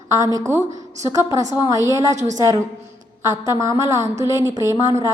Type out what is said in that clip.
ఆమెకు సుఖప్రసవం అయ్యేలా చూశారు. అత్తమామల అంతులేని ప్రేమానురాగాలు.